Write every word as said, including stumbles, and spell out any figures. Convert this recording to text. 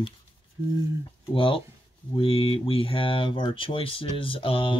Well, we we have our choices of.